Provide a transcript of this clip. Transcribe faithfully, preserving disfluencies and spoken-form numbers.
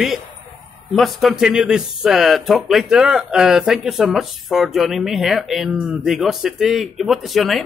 We must continue this uh, talk later. Uh, thank you so much for joining me here in Digos City. What is your name?